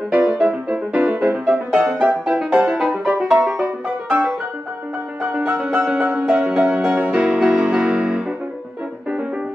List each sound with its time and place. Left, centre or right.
0.1 s music: centre